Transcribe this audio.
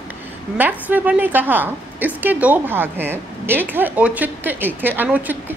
Max weber ने कहा इसके दो भाग हैं, एक है औचित्य, एक है अनौचित्य।